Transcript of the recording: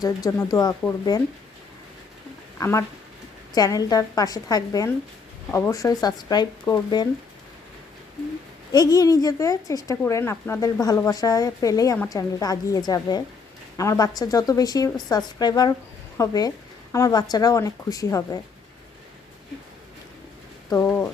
জন্য দোয়া করবেন, আমার চ্যানেলটার পাশে থাকবেন, অবশ্যই সাবস্ক্রাইব করবেন, এগিয়ে নিয়ে যেতে চেষ্টা করেন। আপনাদের ভালোবাসা পেলেই আমার চ্যানেলটা এগিয়ে যাবে। আমার বাচ্চা যত বেশি সাবস্ক্রাইবার হবে, আমার বাচ্চারাও অনেক খুশি হবে। তো।